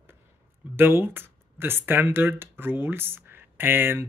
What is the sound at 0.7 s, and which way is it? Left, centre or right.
Speech, right.